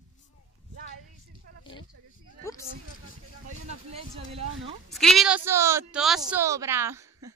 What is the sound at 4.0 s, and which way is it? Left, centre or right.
Speech, centre.